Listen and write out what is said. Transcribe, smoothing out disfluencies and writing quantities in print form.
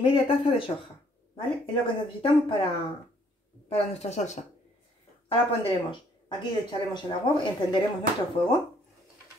Media taza de soja, ¿vale? Es lo que necesitamos para nuestra salsa. Ahora pondremos, aquí le echaremos el agua, encenderemos nuestro fuego.